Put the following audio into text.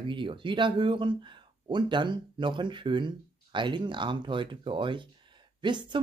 Videos wiederhören und dann noch einen schönen Heiligen Abend heute für euch. Bis zum